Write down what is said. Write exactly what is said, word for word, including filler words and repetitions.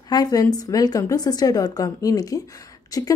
Hi friends, welcome to sister dot com. இன்றைக்கி chicken.